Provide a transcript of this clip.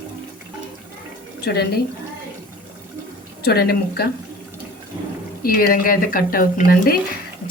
చూడండి చూడండి ముక్క ఈ విధంగా అయితే కట్ అవుతుందండి.